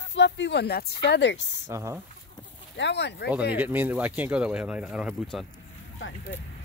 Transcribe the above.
Fluffy one, that's feathers. Uh-huh. That one, right there. Hold on, you get me in the, I can't go that way. I don't have boots on. Fine, but.